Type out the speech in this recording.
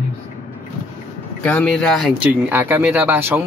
Camera hành trình, camera 360.